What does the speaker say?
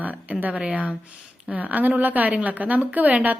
എന്താ പറയുക, അങ്ങനെയുള്ള കാര്യങ്ങളൊക്കെ നമുക്ക് വേണ്ടാത്ത.